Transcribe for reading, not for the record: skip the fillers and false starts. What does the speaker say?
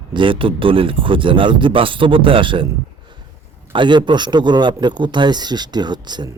যেহেতু দলিল খোঁজেন। আর যদি বাস্তবতায় আসেন, আগে প্রশ্ন করুন আপনি কোথায় সৃষ্টি হচ্ছেন।